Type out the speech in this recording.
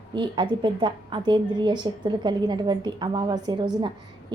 ఈ అతిపెద్ద అతీంద్రియ శక్తులు కలిగినటువంటి అమావాస్య రోజున.